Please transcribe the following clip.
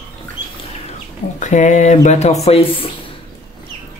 OK, Better Face.